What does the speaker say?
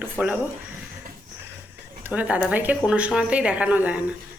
একটু ফোলাবো। তোমাদের দাদাভাইকে কোনো সময়তেই দেখানো যায় না।